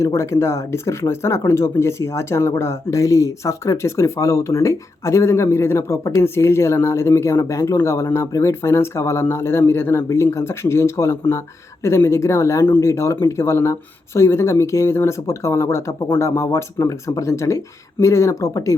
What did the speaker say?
కూడా కింద డిస్క్రిప్షన్లో ఇస్తాను. అక్కడ నుంచి ఓపెన్ చేసి ఆ ఛానల్ కూడా డైలీ సబ్స్క్రైబ్ చేసుకుని ఫాలో అవుతుండండి. అదేవిధంగా మీరు ఏదైనా ప్రాపర్టీని సేల్ చేయాలన్నా, లేదా మీకు ఏమైనా బ్యాంక్ లోన్ కావాలన్నా, ప్రైవేట్ ఫైనాన్స్ కావాలన్నా, లేదా మీరు ఏదైనా బిల్డింగ్ కన్స్ట్రక్షన్ చేయించుకోవాలనుకున్నా, లేదా మీ దగ్గర ల్యాండ్ ఉండి డెవలప్మెంట్కి ఇవ్వాలన్నా, సో ఈ విధంగా మీకు ఏ విధమైన సపోర్ట్ కావాలన్నా కూడా తప్పకుండా మా వాట్సాప్ నెంబర్కి సంప్రదించండి. మీరు ఏదైనా ప్రాపర్టీ